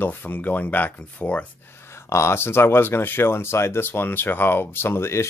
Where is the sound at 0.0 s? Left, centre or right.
Left.